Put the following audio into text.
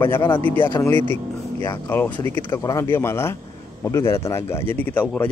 Kebanyakan nanti dia akan ngelitik ya. Kalau sedikit kekurangan dia malah mobil nggak ada tenaga. Jadi kita ukur aja.